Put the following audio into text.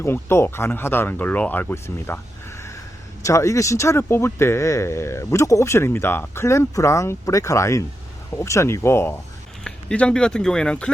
공도 가능하다는 걸로 알고 있습니다. 자, 이게 신차를 뽑을 때 무조건 옵션입니다. 클램프랑 브레이커 라인 옵션이고, 이 장비 같은 경우에는.